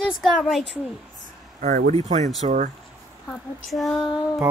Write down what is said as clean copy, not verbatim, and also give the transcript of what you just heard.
Just got my treats. All right, what are you playing, Sora? Paw Patrol.